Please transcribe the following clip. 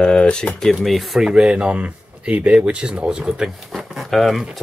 She gave me free reign on eBay, which isn't always a good thing, to